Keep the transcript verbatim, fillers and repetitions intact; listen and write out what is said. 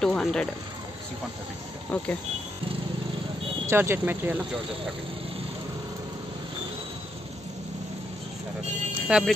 Two hundred. Chiffon fabric. Okay, georgette material. Georgette fabric. Fabric.